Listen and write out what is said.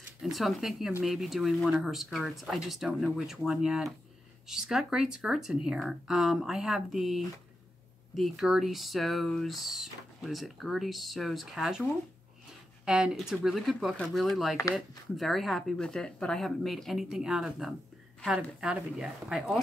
And so I'm thinking of maybe doing one of her skirts. I just don't know which one yet. She's got great skirts in here. I have the Gertie Sews, what is it? Gertie Sews Casual. And it's a really good book. I really like it. I'm very happy with it, but I haven't made anything out of it yet.